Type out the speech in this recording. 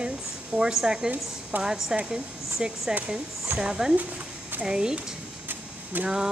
4 seconds, 5 seconds, 6 seconds, 7, 8, 9.